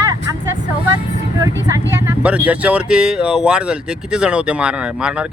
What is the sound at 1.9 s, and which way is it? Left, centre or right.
Speech, centre.